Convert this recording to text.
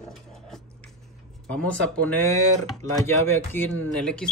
Vamos a poner la llave aquí en el X.